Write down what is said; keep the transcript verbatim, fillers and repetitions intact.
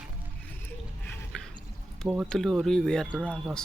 Pothuluri Veeraraghava.